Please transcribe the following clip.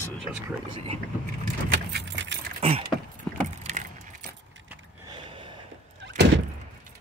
This is just crazy.